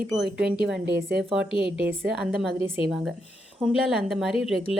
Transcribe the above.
இப்போது 21 days, 48 days அந்த மாதிரி செய்வாங்க. உங்களால் அந்த மாதிரி ரெகுலர்.